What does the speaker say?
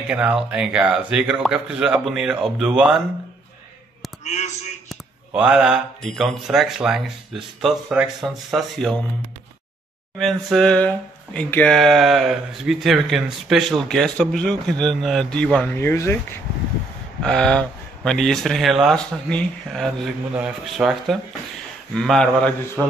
Kanaal en ga zeker ook even abonneren op The One Music. Voilà, die komt straks langs. Dus tot straks van het station. Mensen, zometeen heb ik een special guest op bezoek, de D1 Music. Maar die is er helaas nog niet, dus ik moet nog even wachten. Maar wat ik dus wel